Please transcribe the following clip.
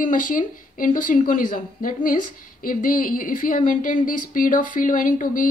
Machine into synchronism. That means if you have maintained the speed of field winding to be